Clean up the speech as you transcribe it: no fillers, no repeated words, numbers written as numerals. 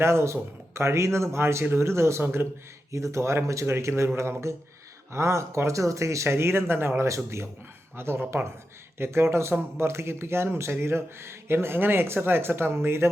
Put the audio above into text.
ദിവസവും കഴിയുന്നതും ആഴ്ചയിൽ ഒരു ദിവസമെങ്കിലും ഇത് തോരൻ വെച്ച് കഴിക്കുന്നതിലൂടെ നമുക്ക് ആ കുറച്ച് ദിവസത്തേക്ക് ശരീരം തന്നെ വളരെ ശുദ്ധിയാവും, അത് ഉറപ്പാണ്. രക്തയോട്ടം വർദ്ധിപ്പിക്കാനും ശരീരം എങ്ങനെ എക്സെട്രാ എക്സെട്രാ.